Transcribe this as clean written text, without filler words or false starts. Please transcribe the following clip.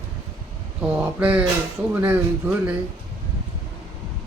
તો આપણે શું બનાવ્યું જોઈ લઈએ.